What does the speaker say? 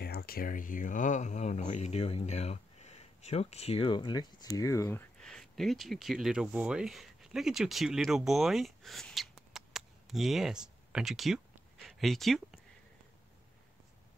Okay, I'll carry you. Oh, I don't know what you're doing now. So cute. Look at you. Look at you, cute little boy. Look at you, cute little boy. Yes. Aren't you cute? Are you cute?